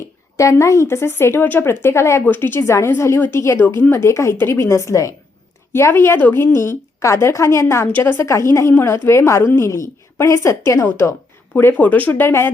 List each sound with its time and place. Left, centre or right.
0.3 s a woman's voice: left